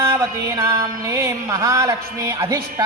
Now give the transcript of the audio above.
నామ్నీం Mahalakshmi.